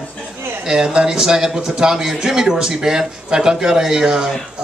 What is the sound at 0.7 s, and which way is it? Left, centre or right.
A man's voice, centre.